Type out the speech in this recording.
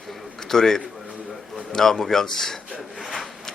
który, no mówiąc